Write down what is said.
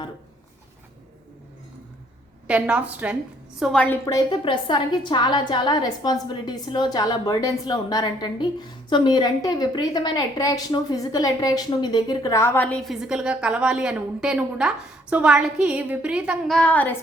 Ten of strength. So వాళ్ళు ఇప్పుడైతే ప్రస్తుతానికి చాలా చాలా రెస్పాన్సిబిలిటీస్లో, చాలా బర్డెన్స్లో ఉన్నారంటండి. సో మీరంటే విపరీతమైన attraction, physical attraction, మీ దగ్గరికి రావాలి, ఫిజికల్గా కలవాలి అని ఉంటేను కూడా, సో వాళ్ళకి విపరీతంగా.